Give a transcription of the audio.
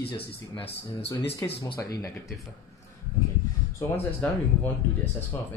Is it a cystic mass? And so in this case, it's most likely negative. Okay, so once that's done, we move on to the assessment of